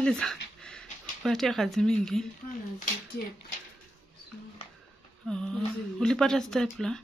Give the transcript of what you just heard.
Kupatia kazi mingi. Oh, ulipata stapler?